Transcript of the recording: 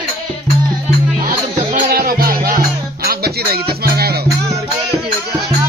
हाँ, तुम चश्मा लगा रहो, बस, हाँ, आँख बची रहेगी, चश्मा लगा रहो।